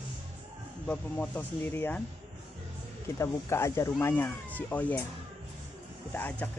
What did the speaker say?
Bapak motor sendirian. Kita buka aja rumahnya si Oyeng. Kita ajak ke